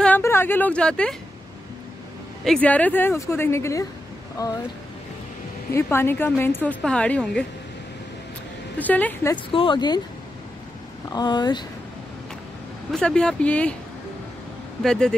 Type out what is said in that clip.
यहाँ पर आगे लोग जाते हैं, एक ज़ियारत है उसको देखने के लिए, और ये पानी का मेन सोर्स पहाड़ ही होंगे। तो चलें let's go again. और बस अभी आप ये वेदर।